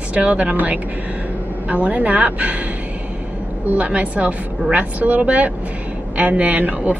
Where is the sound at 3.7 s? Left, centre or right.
Right.